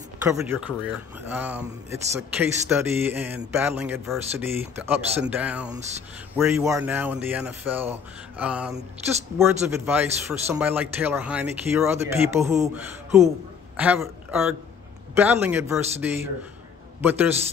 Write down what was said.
Covered your career. It's a case study in battling adversity, the ups and downs, where you are now in the NFL. Just words of advice for somebody like Taylor Heinicke or other people who are battling adversity, but there's